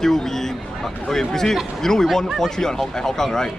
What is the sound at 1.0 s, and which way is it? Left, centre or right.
A man's voice, centre.